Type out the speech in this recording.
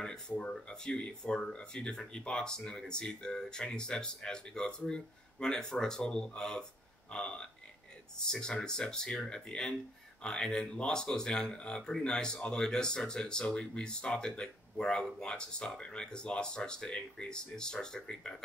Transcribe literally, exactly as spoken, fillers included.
It for a few for a few different epochs, and then we can see the training steps as we go through. Run it for a total of uh, six hundred steps here at the end, uh, and then loss goes down uh, pretty nice, although it does start to, so we, we stopped it like where I would want to stop it, right? Because loss starts to increase, it starts to creep back